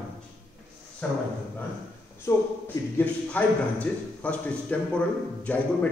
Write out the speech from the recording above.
Cervical branch. So it gives five branches. First is temporal, zygomatic.